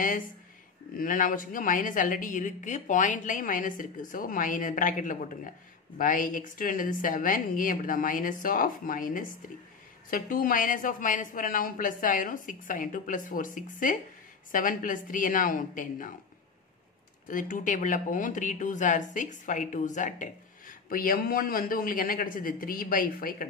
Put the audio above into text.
நல்லா நான் வச்சுக்கோங்க, மைனஸ் ஆல்ரெடி இருக்குது, பாயிண்ட்லையும் மைனஸ் இருக்குது. ஸோ மைனஸ் ப்ராக்கெட்டில் போட்டுருங்க. By X two என்னது? செவன். இங்கேயும் அப்படி தான், minus of minus three. So two minus of minus four என்ன ஆகும்? ப்ளஸ் ஆயிரும், சிக்ஸ் ஆயிரும். Two plus four six, seven plus three என்ன ஆகும்? 10 ஆகும். இது டூ டேபிளில் போகும். Three twos are six, five twos are 10. இப்போ எம் ஒன் வந்து உங்களுக்கு என்ன கிடச்சிது? Three by five.